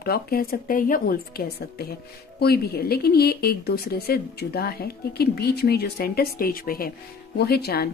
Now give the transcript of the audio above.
Dog कह सकते हैं या वुल्फ कह सकते हैं, कोई भी है, लेकिन ये एक दूसरे से जुदा है। लेकिन बीच में जो सेंटर स्टेज पे है वो है चांद।